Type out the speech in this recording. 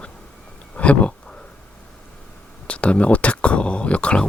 회복, 그 다음에 attacker 역할을 하고.